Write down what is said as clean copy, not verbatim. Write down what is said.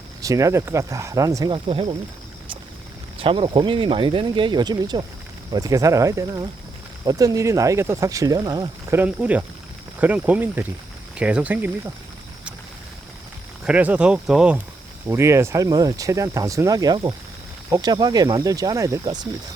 지내야 될 것 같다라는 생각도 해봅니다. 참으로 고민이 많이 되는 게 요즘이죠. 어떻게 살아가야 되나, 어떤 일이 나에게 또 닥치려나, 그런 우려, 그런 고민들이 계속 생깁니다. 그래서 더욱더 우리의 삶을 최대한 단순하게 하고 복잡하게 만들지 않아야 될 것 같습니다.